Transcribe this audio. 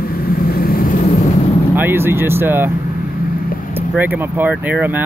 I usually just break them apart and air them out.